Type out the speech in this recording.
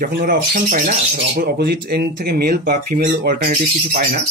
যখন ওরা অপশন পায় না, অপোজিট এন্ড থেকে মেল বা ফিমেল অল্টারনেটিভ কিছু পায় না।